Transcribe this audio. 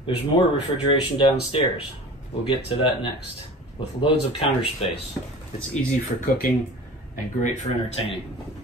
There's more refrigeration downstairs. We'll get to that next. With loads of counter space. It's easy for cooking and great for entertaining.